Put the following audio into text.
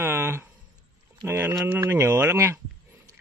Nó nhựa lắm nha.